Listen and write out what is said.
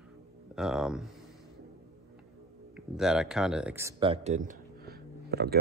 That I kind of expected, but I'll go